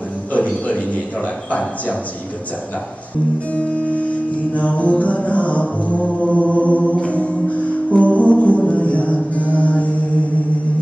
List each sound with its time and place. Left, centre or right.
0.3 s a sound: left
3.5 s music: left
9.6 s mantra: left